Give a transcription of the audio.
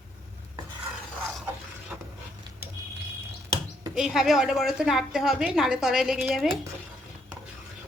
এইভাবে অনবরত নাড়তে হবে, নাহলে তলায় লেগে যাবে।